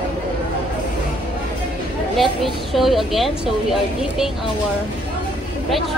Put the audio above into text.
Let me show you again. So we are dipping our French